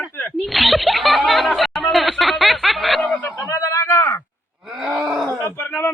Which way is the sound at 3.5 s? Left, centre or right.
Left.